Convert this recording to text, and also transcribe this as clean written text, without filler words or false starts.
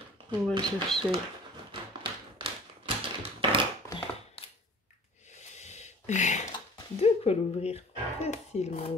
On va chercher de quoi l'ouvrir facilement.